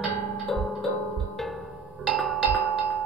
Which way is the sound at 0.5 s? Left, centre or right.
Centre.